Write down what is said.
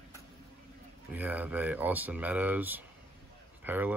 We have a Austin Meadows parallel.